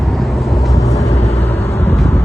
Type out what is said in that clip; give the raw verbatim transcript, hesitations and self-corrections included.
(no speech)